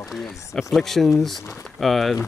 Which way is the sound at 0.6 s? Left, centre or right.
Centre.